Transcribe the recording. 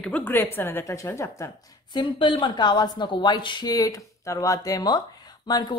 ఇప్పుడు గ్రేప్స్ అనేది ఎట్లా చేయాలో చెప్తాను. సింపుల్, మనకు కావాల్సిన ఒక వైట్ షీట్, తర్వాత ఏమో మనకు.